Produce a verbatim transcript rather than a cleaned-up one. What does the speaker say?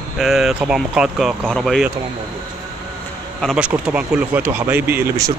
آه، طبعا مقاعد كهربائية طبعا موجودة. أنا بشكر طبعا كل اخواتي وحبايبي اللي بيشتركوا.